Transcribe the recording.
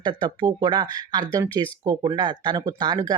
తప్పు కూడా అర్థం చేసుకోకుండా తనకు తానుగా.